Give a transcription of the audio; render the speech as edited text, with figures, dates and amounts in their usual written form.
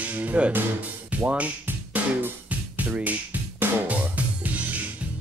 Good. 1, 2, 3, 4.